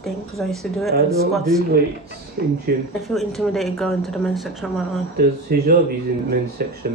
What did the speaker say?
Thing because I used to do it. And I don't squats. Do weights in gym. I feel intimidated going to the men's section on my own. There's hijabis in men's section.